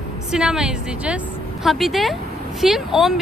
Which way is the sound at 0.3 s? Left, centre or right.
Centre.